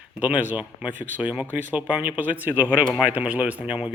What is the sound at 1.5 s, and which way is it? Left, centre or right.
Speech, right.